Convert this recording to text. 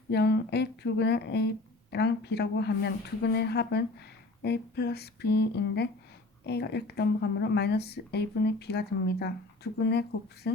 0, A 두 근을 A랑 B라고 하면 두 근의 합은 A 플러스 B인데 A가 이렇게 넘어가므로 마이너스 A분의 B가 됩니다. 두 근의 곱은.